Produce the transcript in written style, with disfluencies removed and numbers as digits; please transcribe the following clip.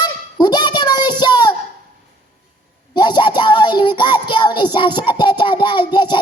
उद्याचे भविष्य. देशाचा होईल विकास, घेऊन साक्षरतेचा ध्यास. देशाच्या.